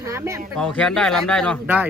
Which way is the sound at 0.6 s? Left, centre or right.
Centre.